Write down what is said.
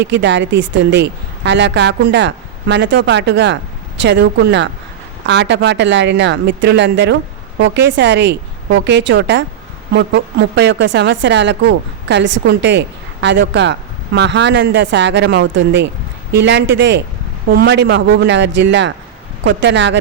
దారితీస్తుంది. అలా కాకుండా మనతో పాటుగా చదువుకున్న, ఆటపాటలాడిన మిత్రులందరూ ఒకేసారి ఒకే చోట 31 సంవత్సరాలకు కలుసుకుంటే అదొక మహానంద సాగరం అవుతుంది. ఇలాంటిదే ఉమ్మడి మహబూబ్నగర్ జిల్లా కొత్త నాగర్.